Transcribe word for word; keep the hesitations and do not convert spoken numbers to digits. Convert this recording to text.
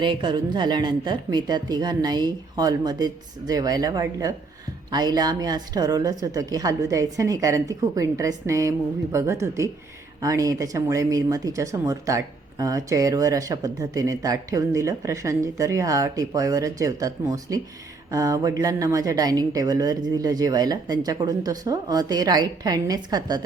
ते करून झाल्यानंतर मी त्या तिघांनाही हॉलमध्येच जेवायला वाढलं. आईला आम्ही आज ठरवलंच होतं की हालू द्यायचं नाही, कारण ती खूप इंटरेस्टने मूव्ही बघत होती आणि त्याच्यामुळे मी मग तिच्यासमोर ताट अ, चेअरवर अशा पद्धतीने ताट ठेवून दिलं. प्रशांतजी तर ह्या टिपॉयवरच जेवतात मोस्टली. वडिलांना माझ्या डायनिंग टेबलवर दिलं जेवायला. त्यांच्याकडून तसं अ, ते राईट हँडनेच खातात.